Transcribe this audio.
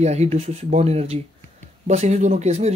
Heat dissociation bond energy, बस इन्हीं दोनों केस में।